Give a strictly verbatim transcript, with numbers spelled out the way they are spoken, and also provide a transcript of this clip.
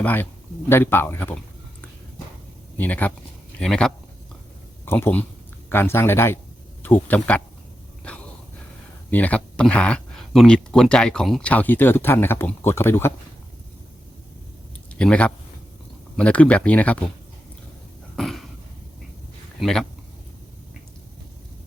ได้ได้หรือเปล่านะครับผม นี่นะครับ เห็นไหมครับ ของผมการสร้างรายได้ถูกจำกัด นี่นะครับ ปัญหาหงุดหงิดกวนใจของชาวครีเอเตอร์ทุกท่านนะครับ ผมกดเข้าไปดูครับ เห็นไหมครับ มันจะขึ้นแบบนี้นะครับผม เห็นไหมครับ